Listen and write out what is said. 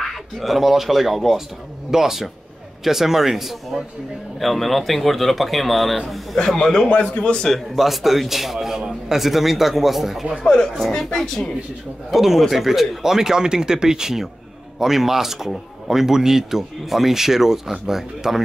Tá numa lógica legal, gosto. Dócil, TSM Marines. É, o menor tem gordura pra queimar, né? É, mas não mais do que você. Bastante. Ah, você também tá com bastante. Mano, você tem peitinho. Todo mundo tem peitinho. Homem que é homem tem que ter peitinho. Homem másculo, homem bonito, homem cheiroso. Ah, vai. Tava me